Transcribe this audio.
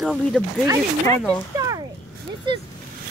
Gonna be the biggest tunnel. Start. This is.